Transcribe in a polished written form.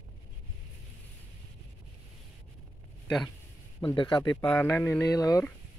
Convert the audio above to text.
Dan mendekati panen ini lur.